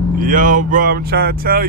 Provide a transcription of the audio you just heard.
Yo, bro, I'm trying to tell